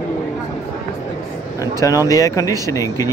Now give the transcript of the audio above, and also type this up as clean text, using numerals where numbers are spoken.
And turn on the air conditioning. Can